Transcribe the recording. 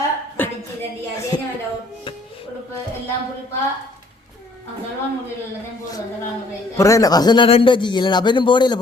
மடிச்சு தண்டியாச்சு. உடுப்பு எல்லாம் குறிப்பா தல்வான் முறையில் தான் போடுவோம். தல்வான் முறை. அப்புறம் என்ன வசனா ரெண்டு வச்சுக்கல, அப்ப இன்னும் போடல.